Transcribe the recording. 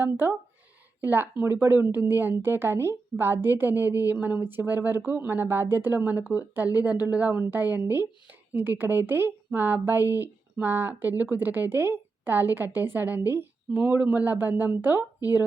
ఇలా ముడిపడి ఉంటుంది అంతేకాని బాధ్యత అనేది మనం చివరి వరకు మన బాధ్యతలు మనకు తల్లిదండ్రులుగా ఉంటాయండి. ఇంక ఇక్కడైతే మా అబ్బాయి మా పెళ్ళి కూతురికైతే తాళి కట్టేశాడండి. మూడు ముళ్ళ బంధంతో ఈరోజు.